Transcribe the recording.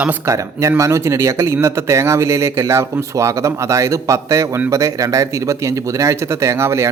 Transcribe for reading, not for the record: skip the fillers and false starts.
നമസ്കാരം, ഞാൻ മനോജ് നെടിയാക്കൽ. ഇന്നത്തെ തേങ്ങാവിലയിലേക്ക് എല്ലാവർക്കും സ്വാഗതം. അതായത് 10/9/2025 ബുധനാഴ്ചത്തെ തേങ്ങാവിലയാണ്.